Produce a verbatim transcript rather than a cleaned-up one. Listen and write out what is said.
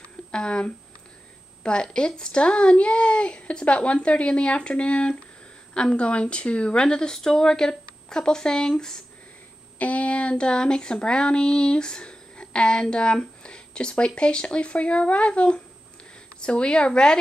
Um, but it's done, yay! It's about one thirty in the afternoon. I'm going to run to the store, get a couple things, and uh, make some brownies, and um, just wait patiently for your arrival. So we are ready.